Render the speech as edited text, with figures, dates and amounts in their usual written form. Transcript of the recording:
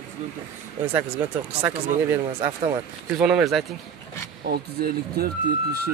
18 19, 8 mingga bermas, avtomat. Telefon nomeringizni ayting. 654 77.